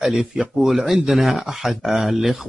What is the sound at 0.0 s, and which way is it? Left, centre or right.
Speech, centre.